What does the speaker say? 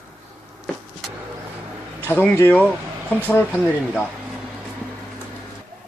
자동 제어 컨트롤 판넬입니다.